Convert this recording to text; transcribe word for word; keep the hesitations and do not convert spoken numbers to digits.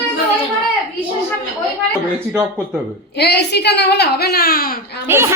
এসিটা অফ করতে হবে। এসিটা না হলে হবে না। এই।